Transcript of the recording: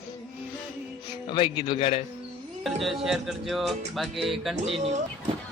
ભાઈ ગીત વગાડે. કરજો, શેર કરજો, બાકી કન્ટિન્યુ.